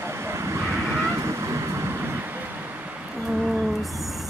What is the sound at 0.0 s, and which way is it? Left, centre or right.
Vehicle, right.